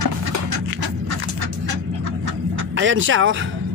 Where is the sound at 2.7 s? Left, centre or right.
Right.